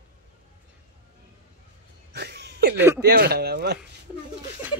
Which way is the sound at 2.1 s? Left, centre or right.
Right.